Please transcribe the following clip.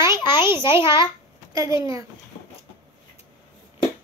Ay, Zai ha. Gagana.